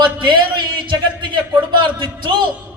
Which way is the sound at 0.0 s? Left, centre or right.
Right.